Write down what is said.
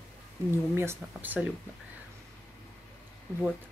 Неуместно абсолютно. Вот.